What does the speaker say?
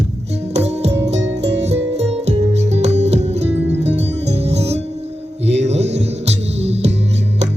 ఎవరు.